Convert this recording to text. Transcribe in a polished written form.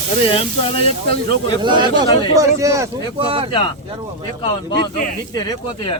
અરે એમ તો આના 41. 150, 51, 52, 70, 71.